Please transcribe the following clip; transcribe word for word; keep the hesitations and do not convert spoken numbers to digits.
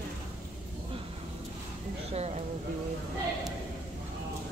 I'm sure I will be.